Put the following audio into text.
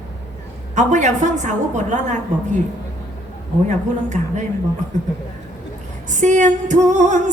เอาบ่อยากฟังสาวอุบลล้อลากบอกพี่ โอ้อยากพูดลังกาเลยมันบอก เสียงทวง